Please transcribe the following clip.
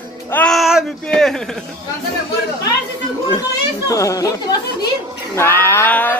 ¡Ay, mi pie! ¡Parce, está gordo eso! ¿Quién te va a servir? ¡Ah!